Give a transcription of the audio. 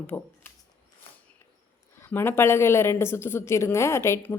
இப்போது மணப்பலகையில் 2 சுற்று சுற்றிடுங்க. டைட்.